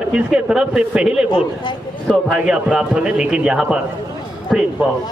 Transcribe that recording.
किसके तरफ से पहले गोल सौभाग्य प्राप्त होंगे, लेकिन यहाँ पर।